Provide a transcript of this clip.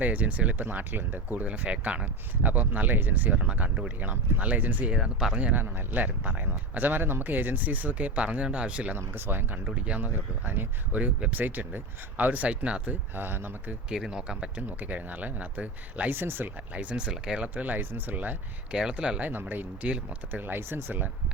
ഏജൻസികൾ ഇപ്പോൾ നാട്ടിലുണ്ട്, കൂടുതലും ഫേക്കാണ്. അപ്പോൾ നല്ല ഏജൻസി ഒരെണ്ണം കണ്ടുപിടിക്കണം. നല്ല ഏജൻസി ഏതാണെന്ന് പറഞ്ഞു തരാനാണ് എല്ലാവരും പറയുന്നത്. മച്ചന്മാരെ, നമുക്ക് ഏജൻസീസൊക്കെ പറഞ്ഞു തരേണ്ട ആവശ്യമില്ല, നമുക്ക് സ്വയം കണ്ടുപിടിക്കാവുന്നതേ ഉള്ളൂ. അതിന് ഒരു വെബ്സൈറ്റ് ഉണ്ട്. ആ ഒരു സൈറ്റിനകത്ത് നമുക്ക് കയറി നോക്കാൻ പറ്റും. നോക്കിക്കഴിഞ്ഞാൽ അതിനകത്ത് ലൈസൻസുള്ള കേരളത്തിൽ ലൈസൻസുള്ള, കേരളത്തിലല്ല നമ്മുടെ ഇന്ത്യയിൽ മൊത്തത്തിൽ ലൈസൻസുള്ള